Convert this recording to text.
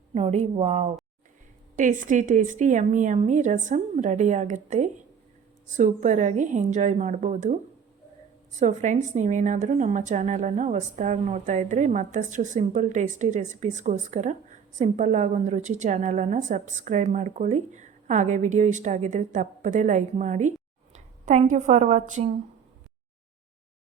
ನೋಡಿ, wow, tasty tasty yummy yummy rasam ready ಆಗುತ್ತೆ. ಸೂಪರಾಗಿ ಎಂಜಾಯ್ ಮಾಡ್ಬೋದು. ಸೊ ಫ್ರೆಂಡ್ಸ್, ನೀವೇನಾದರೂ ನಮ್ಮ ಚಾನಲನ್ನು ಹೊಸ್ದಾಗಿ ನೋಡ್ತಾ ಇದ್ದರೆ ಮತ್ತಷ್ಟು ಸಿಂಪಲ್ ಟೇಸ್ಟಿ ರೆಸಿಪೀಸ್ಗೋಸ್ಕರ ಸಿಂಪಲ್ ಆಗೊಂದು ರುಚಿ ಚಾನಲನ್ನು ಸಬ್ಸ್ಕ್ರೈಬ್ ಮಾಡ್ಕೊಳ್ಳಿ. ಹಾಗೆ ವಿಡಿಯೋ ಇಷ್ಟ ಆಗಿದ್ದರೆ ತಪ್ಪದೇ ಲೈಕ್ ಮಾಡಿ. Thank you for watching.